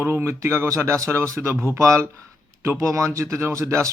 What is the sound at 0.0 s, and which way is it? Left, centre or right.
Speech, right.